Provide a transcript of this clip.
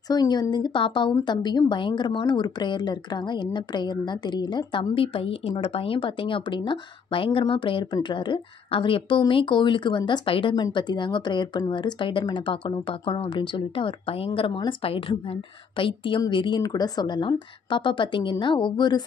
So இங்கே வந்து பாப்பாவும் தம்பியும் பயங்கரமான ஒரு ப்ரேயரில் இருக்கிறாங்க. என்ன ப்ரேயர்னு தான் தெரியல. தம்பி பையன், என்னோடய பையன் பார்த்தீங்க அப்படின்னா பயங்கரமாக ப்ரேயர் பண்ணுறாரு. அவர் எப்போவுமே கோவிலுக்கு வந்தால் ஸ்பைடர்மேன் பற்றி தாங்க ப்ரேயர் பண்ணுவார். ஸ்பைடர்மேனை பார்க்கணும் பார்க்கணும் அப்படின்னு சொல்லிட்டு அவர் பயங்கரமான ஸ்பைடர்மேன் பைத்தியம் வெறியன் கூட சொல்லலாம். பாப்பா பார்த்தீங்கன்னா ஒவ்வொரு